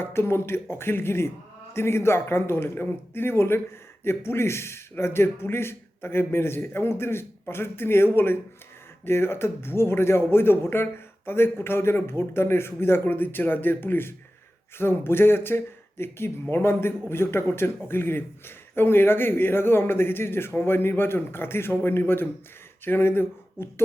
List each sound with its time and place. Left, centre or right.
0.0 s speech: left